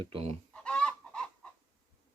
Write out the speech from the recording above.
Тому.